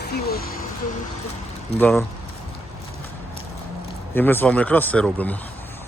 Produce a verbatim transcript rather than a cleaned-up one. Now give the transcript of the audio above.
Сіло в желудку. Да. І ми з вами якраз це робимо.